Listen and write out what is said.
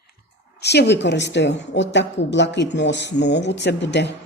Ще використаю отаку блакитну основу, це буде.